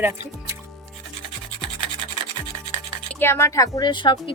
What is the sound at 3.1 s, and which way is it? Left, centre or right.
Speech, centre.